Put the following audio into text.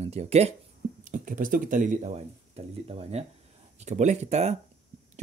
Nanti, okey. Okey, lepas tu kita lilit dawai ni. Kita lilit dawainya. Jika boleh kita.